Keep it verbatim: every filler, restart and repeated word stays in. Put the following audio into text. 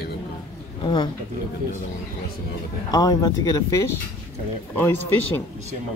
Uh-huh. Oh, you about to get a fish? Oh, he's fishing.